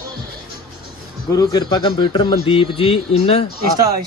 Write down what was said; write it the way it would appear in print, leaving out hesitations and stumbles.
Guru Kirpa computer Mandeep ji in Insta.